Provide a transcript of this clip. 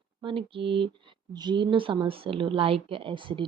మనకి జీర్ణ సమస్యలు లైక్ ఎసిడిటీ.